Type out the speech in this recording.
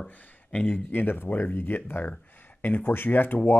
and you end up with whatever you get there. And of course, you have to